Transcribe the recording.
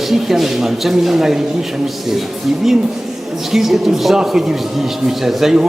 Всіх я не знаю, це мені найрідніша місцина. І він, скільки тут заходів здійснюється за його.